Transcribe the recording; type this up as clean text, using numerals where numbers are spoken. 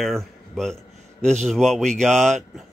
But this is what we got.